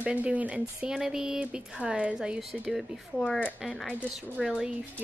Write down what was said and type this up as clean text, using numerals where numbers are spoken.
I've been doing Insanity because I used to do it before and I just really feel